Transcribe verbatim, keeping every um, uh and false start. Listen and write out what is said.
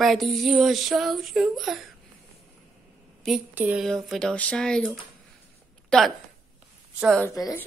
Done. So.